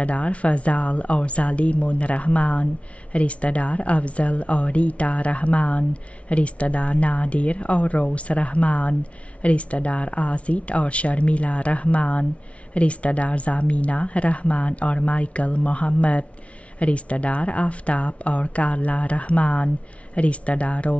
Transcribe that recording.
रिश्तेदार फजाल और जालिमुन रहमान, रिश्तेदार अफजल और रीता रहमान, रिश्तेदार नादिर और रोस रहमान, रिश्तेदार आजिद और शर्मिला रहमान, रिश्तेदार जामीना रहमान और माइकल मोहम्मद, रिश्तेदार आफ्ताब और कार्ला रहमान, रिश्तेदार।